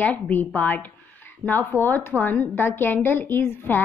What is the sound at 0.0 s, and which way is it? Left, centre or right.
A woman's voice, left.